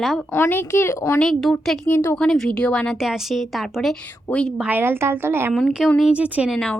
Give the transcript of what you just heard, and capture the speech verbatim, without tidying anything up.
অনেকে অনেক দূর থেকে কিন্তু ওখানে ভিডিও বানাতে আসে। তারপরে ওই ভাইরাল তালতলা এমন কেউ নেই যে চেনে না।